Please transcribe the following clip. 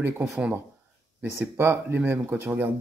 Les confondre. Mais c'est pas les mêmes quand tu regardes.